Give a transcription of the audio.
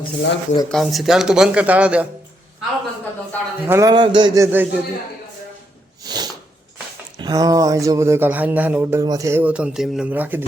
લાલપુરા કામ છે. ચાલ, તું બંધ કર તાળા દે. હાલો, બંધ કર દઉં તાળા. હાલ હાલ હાલ, દે દે દે દે દે. હા, અહીં જો બધો કાલ હાન હાન ઓર્ડરમાંથી આવ્યો હતો ને તેમને એમ રાખી દીધો.